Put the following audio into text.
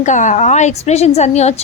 ఇంకా ఆ ఎక్స్ప్రెషన్స్ అన్నీ వచ్చాయి.